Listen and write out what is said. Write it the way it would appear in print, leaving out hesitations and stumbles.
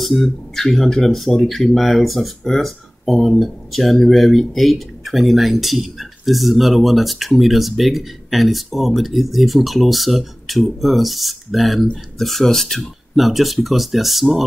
343 miles of Earth on January 8, 2019. This is another one that's 2 meters big, and its orbit is even closer to Earth's than the first two. Now, just because they're small